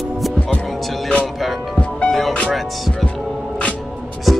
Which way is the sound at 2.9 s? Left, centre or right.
Left.